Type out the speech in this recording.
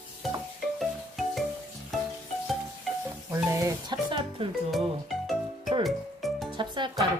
원래 찹쌀풀도 찹쌀가루.